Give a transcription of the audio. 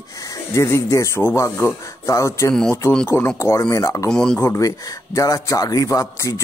যেদিক দিয়ে সৌভাগ্য তা হচ্ছে নতুন কোনো কর্মের আগমন ঘটবে। যারা চাকরি প্রার্থীর।